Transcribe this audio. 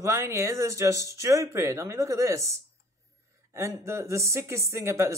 Brainier, this is just stupid. I mean, look at this. And the sickest thing about the